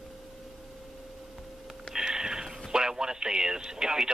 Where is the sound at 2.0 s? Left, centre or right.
Centre.